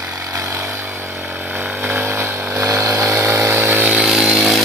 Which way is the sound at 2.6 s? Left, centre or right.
Right.